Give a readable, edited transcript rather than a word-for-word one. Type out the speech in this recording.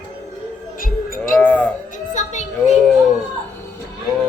In something. Yo. Yo.